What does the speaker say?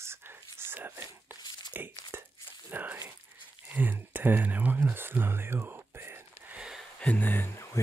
7, 8, 9, and 10. And we're going to slowly open. And then we